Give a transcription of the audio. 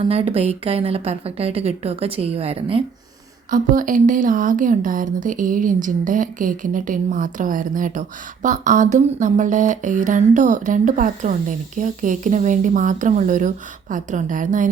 നന്നായിട്ട് ബേക്കായി നല്ല പെർഫെക്റ്റായിട്ട് കിട്ടുകയൊക്കെ ചെയ്യുമായിരുന്നേ. അപ്പോൾ എന്റെ കയ്യിൽ ആകെ ഉണ്ടായിരുന്നത് 7 ഇഞ്ചിന്റെ കേക്കിന്റെ ടിൻ മാത്രമായിരുന്നു കേട്ടോ. അപ്പോൾ അതും നമ്മളുടെ ഈ രണ്ട് പാത്രമുണ്ട് എനിക്ക്. കേക്കിന് വേണ്ടി മാത്രമുള്ളൊരു പാത്രം ഉണ്ടായിരുന്നു. അതിന്.